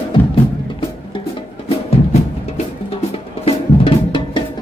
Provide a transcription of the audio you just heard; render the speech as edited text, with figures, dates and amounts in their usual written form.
(no speech)